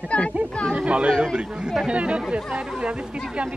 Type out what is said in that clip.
Malej dobrý. Tak to je dobře, to je dobře. Já vždycky říkám,